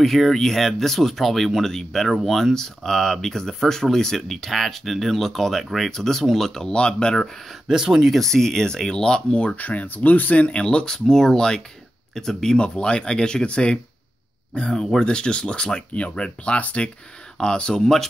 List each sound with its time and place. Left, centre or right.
0.0 s speech: centre
6.7 s speech: centre
7.6 s speech: centre
8.2 s speech: centre
9.4 s speech: left; by 18.0 s centre